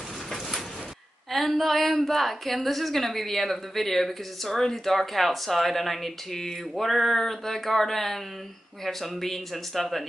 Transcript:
And I am back, and this is gonna be the end of the video because it's already dark outside and I need to water the garden. We have some beans and stuff that